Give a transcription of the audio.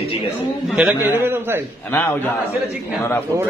ঠিক আছে। এটা কি এরকম সাইজ? না, ওই ওনারা।